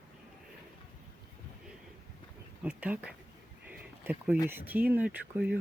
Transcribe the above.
Отак, такою стіночкою.